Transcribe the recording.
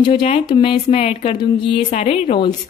हो जाए तो मैं इसमें ऐड कर दूंगी ये सारे रोल्स।